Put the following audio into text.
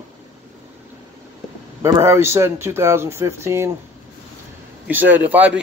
Remember how he said in 2015? He said, if I